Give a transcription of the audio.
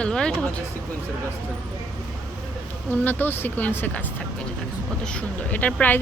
সালোয়ার, এটা হচ্ছে সিকোয়েন্সের কাজ থাকবে। উন্নত সিকোয়েন্সের কাজ থাকবে। এটা দেখেন কত সুন্দর। এটার প্রাইস।